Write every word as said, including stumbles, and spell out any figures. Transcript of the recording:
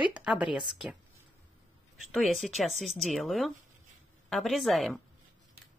Обрезки. Что я сейчас и сделаю. Обрезаем.